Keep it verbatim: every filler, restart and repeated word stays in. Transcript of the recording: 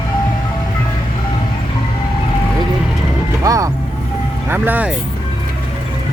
อีกอีกพ่อนำเลย